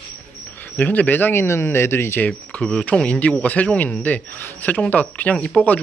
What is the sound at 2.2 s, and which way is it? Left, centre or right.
Speech, left.